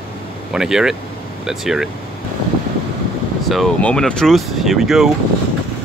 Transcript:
Want to hear it? Let's hear it. So, moment of truth, here we go.